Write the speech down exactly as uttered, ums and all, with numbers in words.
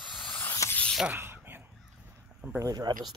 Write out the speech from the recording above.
Ah, oh, man. I can barely drive this.